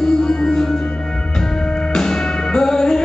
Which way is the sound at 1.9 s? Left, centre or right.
Centre.